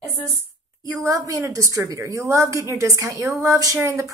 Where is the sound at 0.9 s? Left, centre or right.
Right.